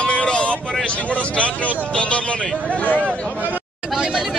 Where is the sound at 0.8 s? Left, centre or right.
Left.